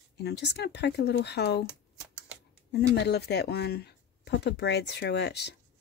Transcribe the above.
And I'm just going to poke a little hole in the middle of that one, pop a brad through it.